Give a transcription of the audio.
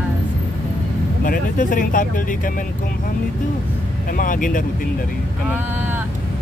Mbak Retno itu sering tampil di Kemenkumham itu emang agenda rutin dari Kemenkumham?